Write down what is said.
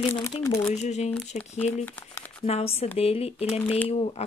Ele não tem bojo, gente. Aqui ele, na alça dele, ele é meio...